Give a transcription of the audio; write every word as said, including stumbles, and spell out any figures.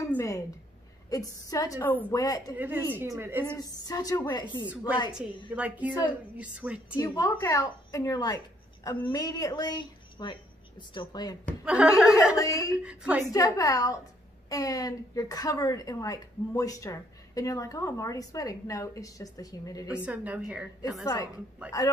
Humid. It's such a wet It is heat. humid. It is such a wet heat. Sweaty. Like, like you, so you sweaty. You walk out and you're like immediately, like it's still playing. Immediately you step out and you're covered in like moisture. And you're like, oh, I'm already sweating. No, it's just the humidity. So no hair. It's like, like I don't.